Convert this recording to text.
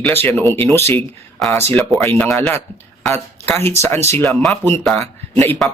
Iglesia noong inusig, sila po ay nangalat. At kahit saan sila mapunta na.